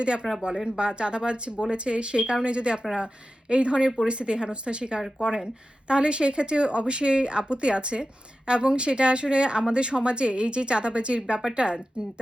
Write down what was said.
যদি আপনারা বলেন বা চাঁদাবাজ বলেছে সেই কারণে যদি আপনারা এই ধরনের পরিস্থিতি হেনস্থা স্বীকার করেন, তাহলে সেই ক্ষেত্রে অবশ্যই আপত্তি আছে। এবং সেটা আসলে আমাদের সমাজে এই যে চাঁদাবাজির ব্যাপারটা।